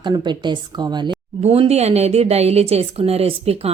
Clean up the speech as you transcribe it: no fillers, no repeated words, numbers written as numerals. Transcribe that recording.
పక్కన పెట్టేసుకోవాలి. బూందీ అనేది డైలీ చేసుకునే రెసిపీ.